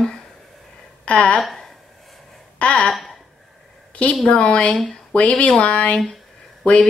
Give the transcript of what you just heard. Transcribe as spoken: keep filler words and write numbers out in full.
Up, up, keep going, wavy line, wavy.